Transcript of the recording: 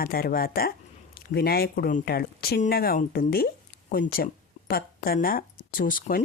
ఆ తర్వాత వినాయకుడు ఉంటాడు, చిన్నగా ఉంటుంది, కొంచెం పక్కన చూసుకొని.